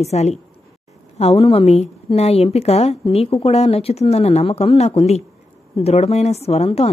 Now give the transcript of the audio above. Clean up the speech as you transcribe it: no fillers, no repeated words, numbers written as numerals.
విశాలి. అవును మమ్మీ, నా ఎంపిక నీకు కూడా నచ్చుతుందన్న నమ్మకం నాకుంది, దృఢమైన స్వరంతో.